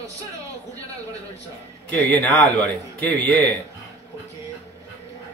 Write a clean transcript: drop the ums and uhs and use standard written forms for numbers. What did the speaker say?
Qué bien Álvarez, qué bien.